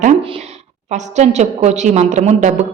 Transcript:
First అని చెప్పుకోవచ్చు ఈ మంత్రము. డబ్బు.